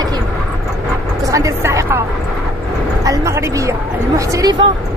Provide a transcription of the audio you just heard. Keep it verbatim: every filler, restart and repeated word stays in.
كنت غندير السائقه المغربية المحترفه.